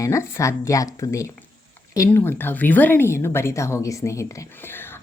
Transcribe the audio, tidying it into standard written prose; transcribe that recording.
ಸಾಧ್ಯ ಆಗ್ತದೆ ಎನ್ನುವಂಥ ವಿವರಣೆಯನ್ನು ಬರಿತಾ ಹೋಗಿ ಸ್ನೇಹಿತರೆ.